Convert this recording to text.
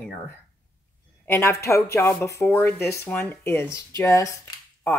And I've told y'all before, this one is just